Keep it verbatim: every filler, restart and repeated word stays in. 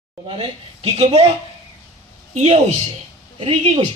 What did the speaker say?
তোমারে কি কইব, ইয়ে হইছে, রিগিং হইছে।